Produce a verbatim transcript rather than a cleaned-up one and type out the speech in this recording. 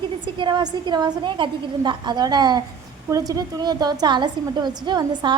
சீக்கிரவா சீக்கிரம் வாசனையே கத்திக்கிட்டு இருந்தா. அதோட குளிச்சுட்டு துணியை துவைச்சி அலசி மட்டும் வச்சுட்டு வந்து சா.